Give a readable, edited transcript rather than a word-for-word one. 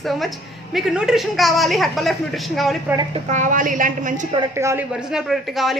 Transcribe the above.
So much. మీకు nutrition కావాలి, herbal life nutrition కావాలి, ప్రోడక్ట్ కావాలి, ఇలాంటి మంచి ప్రోడక్ట్ కావాలి, ఒరిజినల్ ప్రోడక్ట్ కావాలి.